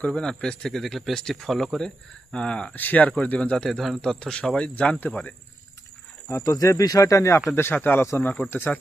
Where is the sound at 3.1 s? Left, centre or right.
Left.